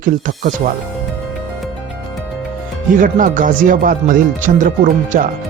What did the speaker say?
थक्कच व्हाल. ही घटना गाझियाबादमधील चंद्रपुरमच्या.